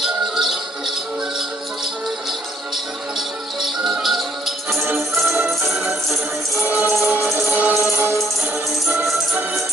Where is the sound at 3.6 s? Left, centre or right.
Centre.